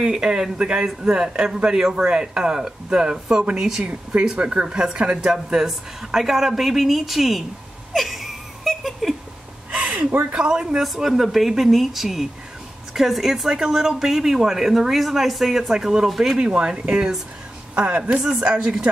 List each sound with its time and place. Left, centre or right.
0.0 s a man's voice: right
3.8 s a man's voice: right; by 7.4 s centre
7.9 s laughter: centre
9.7 s a sound: right
10.3 s a man's voice: centre
17.8 s speech: right
18.4 s a man's voice: right